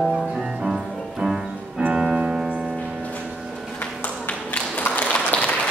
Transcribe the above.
(no speech)